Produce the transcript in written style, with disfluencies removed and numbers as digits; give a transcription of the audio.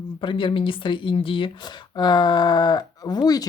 Прем'єр-міністр Індії. Вуйчич.